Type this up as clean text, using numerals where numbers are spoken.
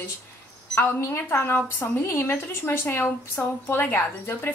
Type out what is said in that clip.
A minha tá na opção milímetros, mas tem a opção polegadas. Eu prefiro